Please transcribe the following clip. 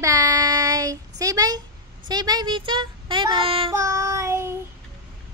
Bye. Say bye. Say bye, Vito. Bye-bye. Bye.